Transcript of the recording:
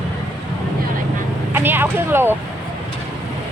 อันนี้เอาครึ่งโล